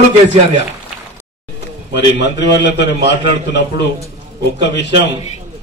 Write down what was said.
కేసీఆర్ గారు. మరి మంత్రివర్లతో మాట్లాడుతున్నప్పుడు ఒక్క విషయం.